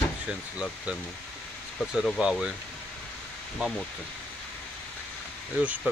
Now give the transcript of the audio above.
Tysięcy lat temu spacerowały mamuty. Już.